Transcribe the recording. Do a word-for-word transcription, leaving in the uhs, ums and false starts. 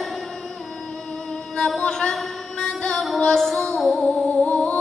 أن محمدا رسول.